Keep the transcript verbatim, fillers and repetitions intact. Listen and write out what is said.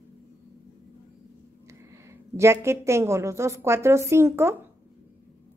Ya que tengo los dos, cuatro, cinco.